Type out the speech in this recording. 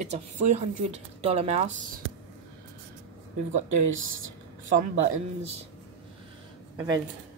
It's a $300 mouse. We've got those thumb buttons, and then